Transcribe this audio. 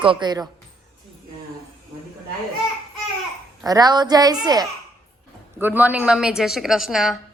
કર્યો હરાવો જાય છે. Good morning mummy, જય શ્રી કૃષ્ણ.